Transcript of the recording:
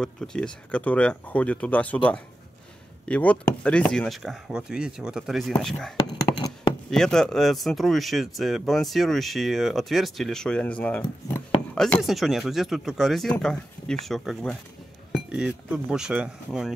Вот тут есть, которая ходит туда-сюда. И вот резиночка. Вот видите, вот эта резиночка. И это центрующие, балансирующие отверстия или что, я не знаю. А здесь ничего нету. Здесь тут только резинка и все как бы. И тут больше, ну,